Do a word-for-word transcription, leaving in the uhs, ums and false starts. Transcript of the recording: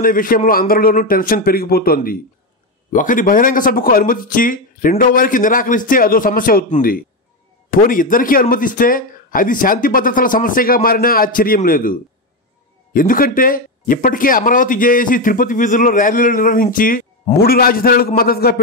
అనే విషయంలో అందరిలోనూ టెన్షన్ పెరిగిపోతోంది. ఒకరి బహిరంగ సభకు అనుమతిచ్చి రెండో వారికి నిరాకరిస్తే అదో సమస్య అవుతుంది. పోనీ ఇద్దరికీ అనుమతిస్తే అది శాంతి భద్రతల సమస్యగా మారినా ఆశ్చర్యం లేదు. ఎందుకంటే ఇప్పటికే అమరావతి జేఏసీ తిరుపతి వీధుల్లో ర్యాలీలు నిర్వహించి మూడు రాజధానులకు మద్దతుగా.